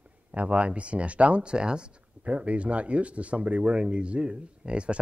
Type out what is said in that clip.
Er war ein bisschen erstaunt zuerst. Apparently, he's not used to somebody wearing these ears. Er ist wahrscheinlich